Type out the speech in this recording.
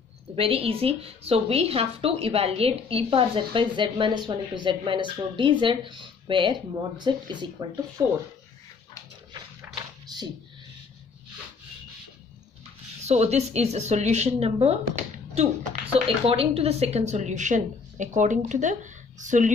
Very easy. So we have to evaluate e power z by z minus 1 into z minus 4 dz, where mod z is equal to 4. See. So this is solution number 2. So according to the second solution, according to the solution